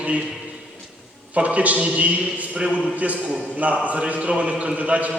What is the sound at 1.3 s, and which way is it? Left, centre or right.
A man's voice, right.